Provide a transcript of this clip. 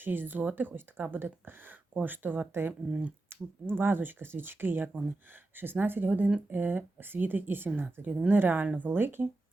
6 злотих. Ось така буде коштувати вазочка, свічки, як вони 16 годин світить і 17 годин. Вони реально великі.